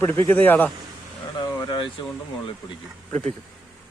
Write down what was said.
പിടിപ്പിക്കുന്ന ഈ അട? അട ഒരാഴ്ച കൊണ്ട് മുകളിൽ പിടിക്കും. പിടിപ്പിക്കും.